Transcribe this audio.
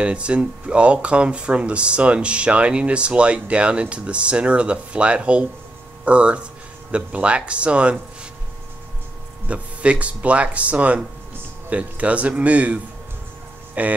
And it's in all comes from the sun shining its light down into the center of the flat whole earth, the black sun, the fixed black sun that doesn't move.